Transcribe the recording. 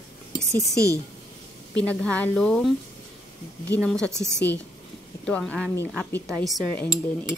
Sisi. Pinaghalong ginamos at sisi. Ito ang aming appetizer and then